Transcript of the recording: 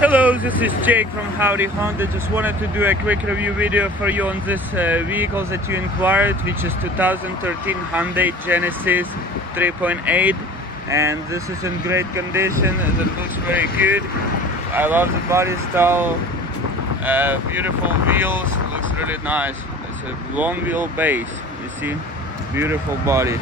Hello, this is Jake from Howdy Honda. Just wanted to do a quick review video for you on this vehicle that you inquired, which is 2013 Hyundai Genesis 3.8, and this is in great condition. It looks very good. I love the body style, beautiful wheels, looks really nice. It's a long wheelbase, you see, beautiful body.